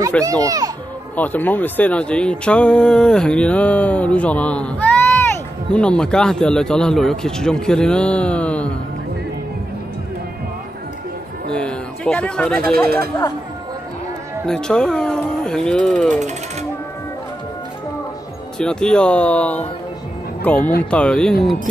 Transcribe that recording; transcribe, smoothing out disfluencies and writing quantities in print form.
Fresno họ chấm mong về xe nó chỉ chơi hàng đi nó lúc rồi nè nó nằm mà cá thì lại cho là lỗi khi chỉ trong kia đi nữa nè có cái khởi này chứ nè chơi hàng nữa chỉ nó thì cậu mong tờ nhưng.